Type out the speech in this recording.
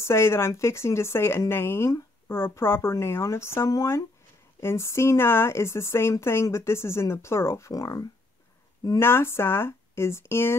Say that I'm fixing to say a name or a proper noun of someone. And Sina is the same thing, but this is in the plural form. Nasa is